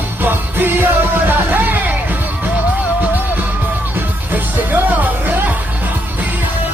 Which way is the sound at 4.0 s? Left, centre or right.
Right.